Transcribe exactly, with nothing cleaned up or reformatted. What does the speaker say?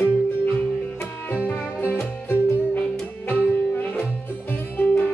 (no speech)